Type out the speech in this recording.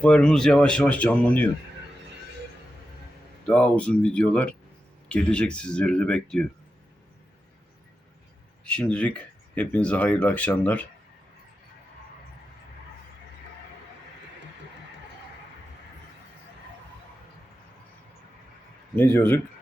Akvaryumumuz yavaş yavaş canlanıyor. Daha uzun videolar gelecek, sizleri de bekliyor. Şimdilik hepinize hayırlı akşamlar. Ne diyorduk?